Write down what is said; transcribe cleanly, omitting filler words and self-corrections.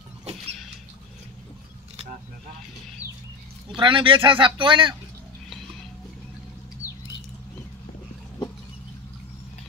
કૂતરાને બે છાસ આપતો હોય ને.